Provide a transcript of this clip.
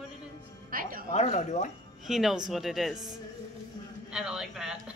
What it is? I don't. I don't know, do I? He knows what it is. I don't like that.